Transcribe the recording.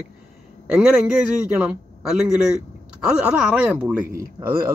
എങ്ങനെ എൻഗേജ് ചെയ്യിക്കണം, അല്ലെങ്കിൽ അത് അറിയാം പുള്ളിക്ക്. അത്.